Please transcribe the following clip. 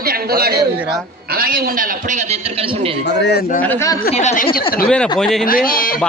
అంగగాడు అలాగే ఉండాలి, అప్పుడే కదా ఇద్దరు కలిసి ఉండేది. కనుక సీతాదేవి చెప్తున్నా. నువ్వేనా ఫోన్ చేసింది?